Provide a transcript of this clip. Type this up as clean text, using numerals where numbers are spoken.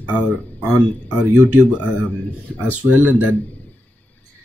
On our YouTube as well, and that.